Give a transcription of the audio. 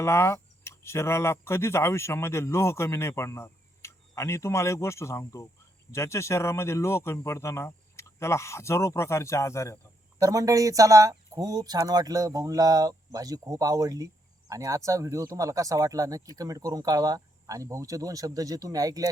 त्याला शरीराला कधीच आयुष्यामध्ये लोह कमी नाही पडणार. आणि तुम्हाला एक गोष्ट सांगतो, ज्याच्या शरीरामध्ये लोह कमी पडतं ना, त्याला हजारो प्रकारचे आजार येतात. तर मंडळी चला, खूप छान वाटलं, भाऊंला भाजी खूप आवडली. आणि आजचा व्हिडिओ तुम्हाला कसा वाटला नक्की कमेंट करून कळवा. आणि भाऊचे दोन शब्द जे तुम्ही ऐकले.